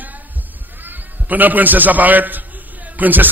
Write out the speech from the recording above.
Pandan prensès la parèt, prensès.